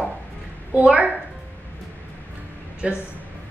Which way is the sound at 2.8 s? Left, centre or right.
Right.